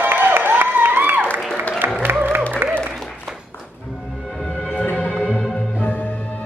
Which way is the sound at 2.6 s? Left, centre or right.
Right.